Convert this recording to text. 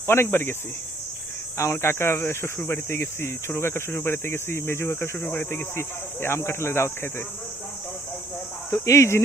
অনেকবার গেছি। আমার কাকার শ্বশুর বাড়িতে গেছি, ছোটো কাকার শ্বশুর বাড়িতে গেছি, মেজো কাকার শ্বশুর বাড়িতে গেছি এই আম কাঁঠালের দাওয়াত খাইতে। তো এই জিনিস।